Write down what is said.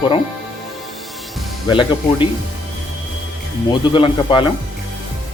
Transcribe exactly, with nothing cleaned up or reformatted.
Puram, Velagapudi, Modugulankapalem.